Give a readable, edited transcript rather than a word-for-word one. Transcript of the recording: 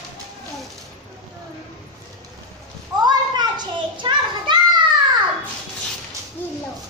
और पाछे 4000। ये लो।